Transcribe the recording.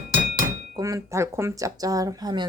그러면 달콤 짭짤하면.